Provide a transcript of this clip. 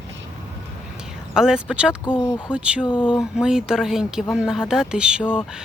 Але спочатку хочу, мої дорогенькі, вам нагадати, що